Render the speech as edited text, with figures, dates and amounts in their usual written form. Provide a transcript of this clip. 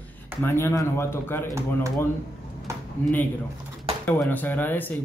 Mañana nos va a tocar el bonobón negro. Bueno, se agradece.